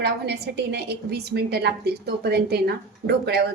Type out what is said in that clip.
ढोकळा होण्यासाठी ना एक 20 मिनटं लागतील, तोपर्यंत ना ढोकळ्यावर.